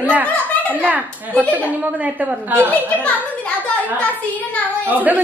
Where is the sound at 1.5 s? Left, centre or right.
Right.